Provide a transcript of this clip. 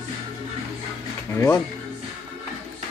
Ayun.